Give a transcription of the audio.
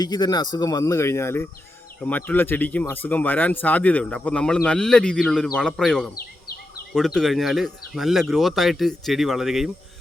ചെടിക്ക് തന്നെ അസുഖം വന്നു കഴിഞ്ഞാൽ മറ്റുള്ള ചെടിക്കും അസുഖം വരാൻ സാധ്യതയുണ്ട്. അപ്പോൾ നമ്മൾ നല്ല രീതിയിലുള്ളൊരു വളപ്രയോഗം കൊടുത്തു കഴിഞ്ഞാൽ നല്ല ഗ്രോത്തായിട്ട് ചെടി വളരുകയും